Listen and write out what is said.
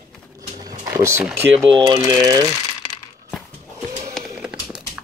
With some kibble on there.